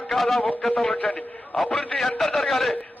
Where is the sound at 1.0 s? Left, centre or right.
Left.